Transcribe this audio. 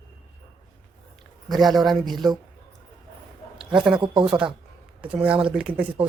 घरी आल्यावर आम्ही भिजलो. रस्त्यानं खूप पाऊस होता, त्याच्यामुळे आम्हाला बिडकीन पैसेच पाऊस.